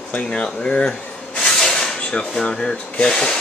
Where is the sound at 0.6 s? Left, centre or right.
Centre.